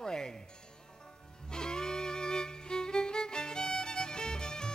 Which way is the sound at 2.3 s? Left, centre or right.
Left.